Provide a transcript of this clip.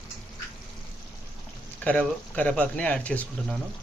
కరివేపాకుని యాడ్ చేసుకుంటున్నాను.